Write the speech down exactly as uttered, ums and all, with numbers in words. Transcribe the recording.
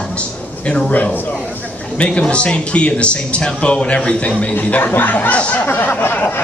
In a row. Make them the same key and the same tempo and everything, maybe. That would be nice.